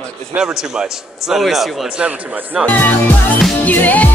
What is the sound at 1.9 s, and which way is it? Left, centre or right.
Speech, right.